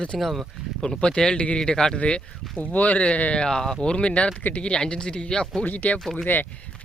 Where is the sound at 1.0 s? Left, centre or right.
Centre.